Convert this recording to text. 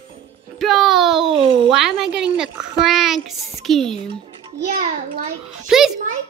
Bro, why am I getting the crank skin? Yeah, like... Please.